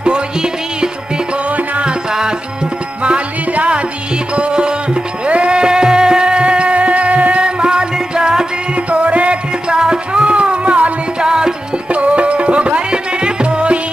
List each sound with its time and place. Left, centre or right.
0.0 s music: right
3.0 s music: right
7.4 s music: right
8.7 s music: right
9.7 s music: right
11.2 s music: centre
11.9 s music: right